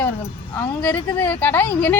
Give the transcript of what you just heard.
அவர்கள் அங்க இருக்குது கடை, இங்கே.